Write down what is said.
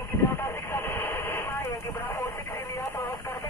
Delta 6 Lima, Yankee Bravo 6 India Alpha Oscar.